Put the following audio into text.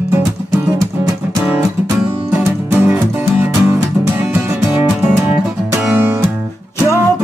Yo.